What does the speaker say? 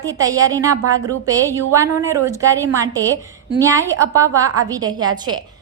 તૈયારીના ભાગરૂપે યુવાનોને રોજગારી માટે ન્યાય અપાવવા આવી રહ્યા છે.